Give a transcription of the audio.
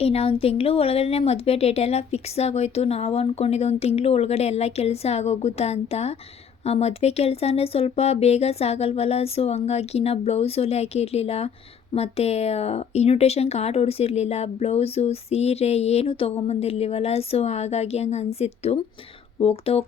ಇನ್ನು ಒಂದು ತಿಂಗಳು ಒಳಗಡೆ ಮದುವೆ ಡೇಟೆಲ್ಲ ಫಿಕ್ಸ್ ಆಗೋಯಿತು. ನಾವು ಅಂದ್ಕೊಂಡಿದ್ದು ಒಂದು ತಿಂಗಳು ಒಳಗಡೆ ಎಲ್ಲ ಕೆಲಸ ಆಗೋಗುತ್ತಾ ಅಂತ. ಆ ಮದುವೆ ಕೆಲಸ ಅಂದರೆ ಸ್ವಲ್ಪ ಬೇಗ ಸಾಗಲ್ವಲ್ಲ, ಸೊ ಹಂಗಾಗಿ ನಾ ಬ್ಲೌಸ್ ಹೊಲಿಯೋಕೆ ಇರಲಿಲ್ಲ, ಮತ್ತು ಇನ್ವಿಟೇಷನ್ ಕಾರ್ಡ್ ಹೊಡ್ಸಿರ್ಲಿಲ್ಲ, ಬ್ಲೌಸು ಸೀರೆ ಏನೂ ತೊಗೊಂಬಂದಿರ್ಲಿಲ್ವಲ್ಲ, ಸೊ ಹಾಗಾಗಿ ಹಂಗೆ ಅನಿಸಿತ್ತು. ಹೋಗ್ತಾ.